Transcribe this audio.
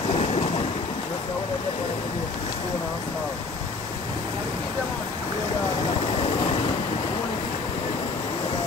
You know, so what dem deh pon every day, stone and salt. Yeah, dog.